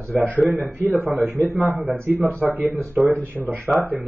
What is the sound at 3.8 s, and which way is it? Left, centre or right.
Speech, right.